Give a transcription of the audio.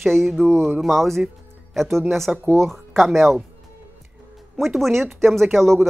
Aí do mouse é todo nessa cor camel. Muito bonito, temos aqui a logo da